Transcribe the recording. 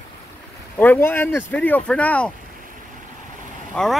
All right, we'll end this video for now. All right.